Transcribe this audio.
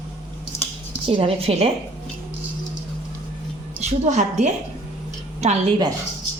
এইভাবে ফেলে শুধু হাত দিয়ে টানলেই ব্যাস।